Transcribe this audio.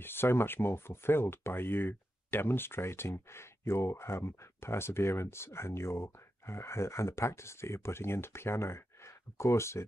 So much more fulfilled by you demonstrating your perseverance and the practice that you're putting into piano. Of course, it